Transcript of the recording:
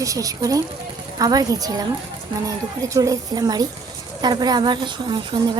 শেষ করে আবার গেছিলাম, মানে দুপুরে চলে এসেছিলাম বাড়ি। তারপরে আবার সন্ধ্যেবেলা।